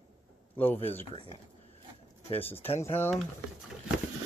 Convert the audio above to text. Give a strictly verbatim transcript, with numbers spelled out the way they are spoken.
Low vis green. Okay, this is ten pound.